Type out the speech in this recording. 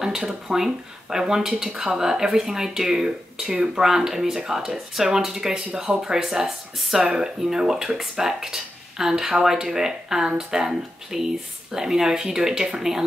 And to the point, but I wanted to cover everything I do to brand a music artist. So I wanted to go through the whole process so you know what to expect and how I do it, and then please let me know if you do it differently and